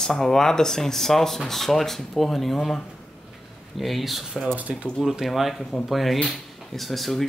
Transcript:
Salada sem sal, sem sódio, sem porra nenhuma. E é isso, fellas. Tem Toguro, tem like, acompanha aí. Esse vai ser o vídeo.